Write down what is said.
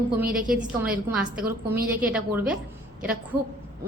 কমিয়ে রেখে দিচ্ছি, তোমরা এরকম আস্তে করে কমিয়ে রেখে এটা করবে, এটা খুব।